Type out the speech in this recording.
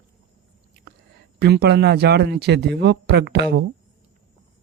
પીપળના ઝાડ નીચે દીવો પ્રગટાવો.